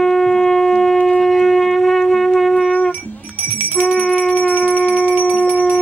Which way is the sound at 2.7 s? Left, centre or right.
Left.